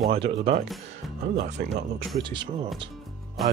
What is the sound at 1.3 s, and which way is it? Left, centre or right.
Speech, right.